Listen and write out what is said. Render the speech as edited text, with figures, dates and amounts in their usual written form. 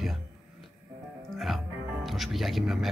Hier. Ja, da spiele ich eigentlich immer mehr.